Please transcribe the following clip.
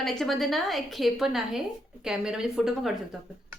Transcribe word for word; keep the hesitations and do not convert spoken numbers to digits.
आणि याच्यामध्ये ना एक हे पण आहे कॅमेरा, म्हणजे फोटो पण काढू शकतो आपण.